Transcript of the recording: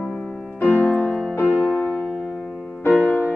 (no speech)